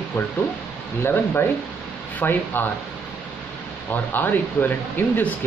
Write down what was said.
Equal to 11 by 5R, or R equivalent in this case.